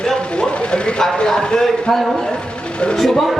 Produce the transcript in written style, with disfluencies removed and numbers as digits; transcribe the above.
अरे मी काय आणलंय? हॅलो, शुभम.